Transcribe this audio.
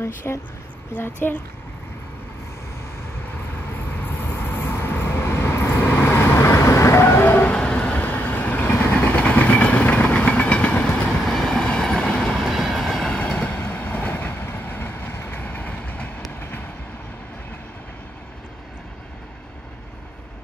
Share, but that's it.